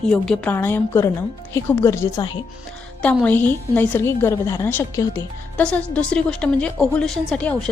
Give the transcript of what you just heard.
योग्य प्राणायाम करणं हे खूप गरजेचं आहे. त्यामुळेही नैसर्गिक गर्भधारणा शक्य होते. तसंच दुसरी गोष्ट म्हणजे ओव्ह्युलेशनसाठी औषध.